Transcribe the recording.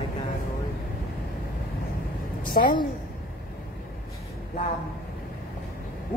Sáng làm.